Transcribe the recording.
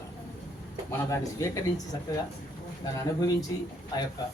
మనం దాన్ని స్వీకరించి చక్కగా దాన్ని అనుభవించి ఆ యొక్క.